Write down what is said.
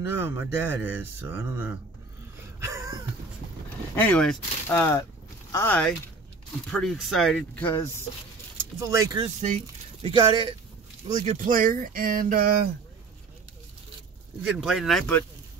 No, my dad is, so I don't know. Anyways, I am pretty excited because the Lakers, they got it, really good player, and he didn't play tonight, but